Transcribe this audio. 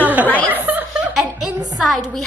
Rice, and inside we